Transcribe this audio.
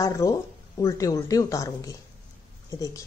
रो उल्टे उल्टे उतारूंगी। ये देखिए।